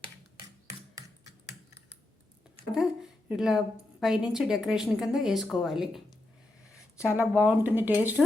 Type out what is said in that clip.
ఇట్లా పైనుంచి డెకరేషన్ కింద వేసుకోవాలి. చాలా బాగుంటుంది టేస్ట్.